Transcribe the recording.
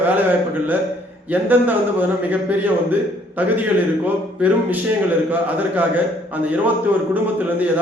வேலை வாய்ப்புகள்ல எந்தெந்த வந்து பார்த்தீங்கன்னா மிகப்பெரிய வந்து தகுதிகள் இருக்கோ, பெரும் விஷயங்கள் இருக்கோ, அதற்காக அந்த 21 குடும்பத்திலிருந்து.